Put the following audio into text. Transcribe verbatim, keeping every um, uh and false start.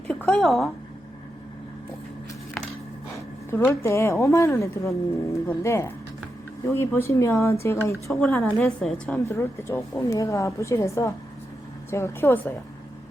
잎이 커요. 들어올 때 오만 원에 들어온 건데 여기 보시면 제가 이 촉을 하나 냈어요. 처음 들어올 때 조금 얘가 부실해서 제가 키웠어요.